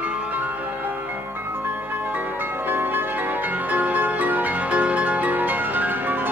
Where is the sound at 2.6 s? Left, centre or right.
Right.